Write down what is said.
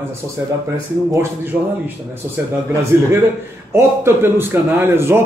Mas a sociedade parece que não gosta de jornalista, né? A sociedade brasileira opta pelos canalhas,